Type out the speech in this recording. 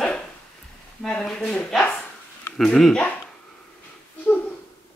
Med en liten Lukas.